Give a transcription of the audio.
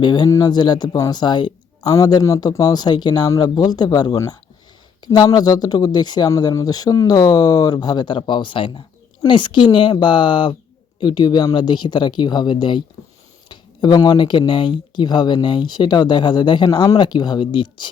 বিভিন্ন জেলাতে পৌঁছায়, আমাদের মতো পৌঁছায় কিনা আমরা বলতে পারবো না, কিন্তু আমরা যতটুকু দেখছি আমাদের মতো সুন্দরভাবে তারা পৌঁছায় না। মানে স্ক্রিনে বা ইউটিউবে আমরা দেখি তারা কিভাবে দেয় এবং অনেকে নেয়, কিভাবে নেয় সেটাও দেখা যায়। দেখেন আমরা কিভাবে দিচ্ছি।